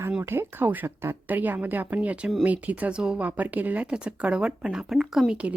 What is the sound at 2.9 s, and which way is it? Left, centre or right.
Speech, right.